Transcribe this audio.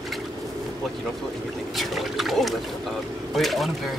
Like you don't feel anything until like you lift up. Wait, I want to bury.